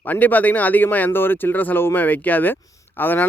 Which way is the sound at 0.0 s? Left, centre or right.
Left.